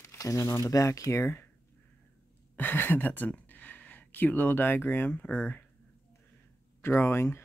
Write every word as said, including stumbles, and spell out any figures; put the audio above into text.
And then on the back here, that's a cute little diagram or drawing.